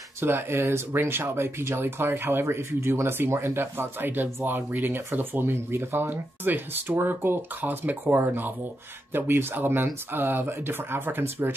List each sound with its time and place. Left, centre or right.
0.2 s speech: right